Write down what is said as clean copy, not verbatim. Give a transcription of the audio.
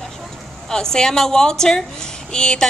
Oh, se llama Walter y también.